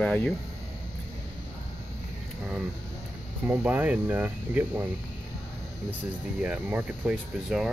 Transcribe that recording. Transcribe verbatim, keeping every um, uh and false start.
Value. Um, come on by and uh, get one. And this is the uh, Marketplace Bazaar.